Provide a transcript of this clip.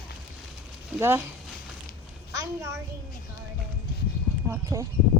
Go. I'm guarding the garden. Okay.